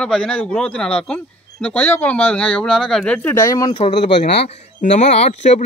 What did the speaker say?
பார்த்தீங்கன்னா இது க்ரோத் நல்லாயிருக்கும். இந்த கொய்யாப்பழம் பாருங்க எவ்வளோ அழகாக ரெட்டு டைமண்ட் சொல்கிறது பார்த்தீங்கன்னா இந்த மாதிரி ஹார்ட் ஷேப்பில்.